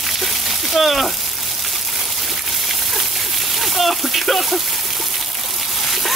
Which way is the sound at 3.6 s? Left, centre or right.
Centre.